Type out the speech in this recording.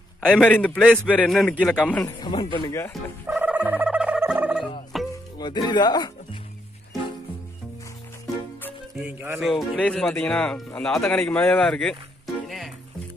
அதே மாதிரி இந்த பிளேஸ் பேர் என்னன்னு கீழே கமெண்ட் பண்ணுங்க. உங்களுக்கு தெரியுதா? ஸோ பிளேஸ் பார்த்தீங்கன்னா அந்த ஆத்தங்கரைக்கு மேலே தான் இருக்கு.